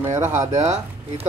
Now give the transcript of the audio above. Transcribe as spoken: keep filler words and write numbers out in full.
Merah ada, hitam.